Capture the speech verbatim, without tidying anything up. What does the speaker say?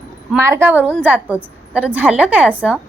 मार्गावरून जातोच. तर झालं काय असं?